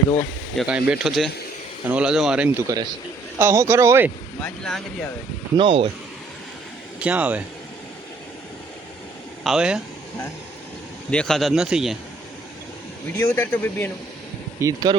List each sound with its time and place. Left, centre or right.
0.2 s speech: centre
4.4 s speech: centre
5.5 s speech: right
7.0 s speech: centre
9.4 s speech: centre
11.1 s speech: centre
13.1 s speech: centre
14.6 s speech: centre